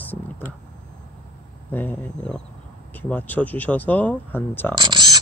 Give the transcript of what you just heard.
습니다. 네, 이렇게 맞춰주셔서 한 장.